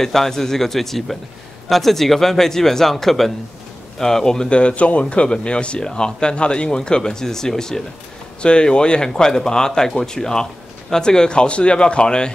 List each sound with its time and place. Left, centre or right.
0.0 s speech: centre